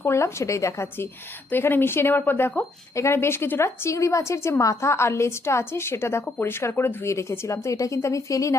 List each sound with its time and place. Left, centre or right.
0.0 s speech: left
1.5 s speech: left